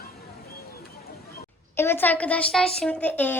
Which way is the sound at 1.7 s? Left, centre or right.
Centre.